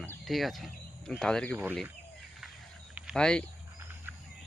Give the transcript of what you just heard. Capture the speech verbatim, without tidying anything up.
ঠিক আছে, তাদেরকে বলি ভাই।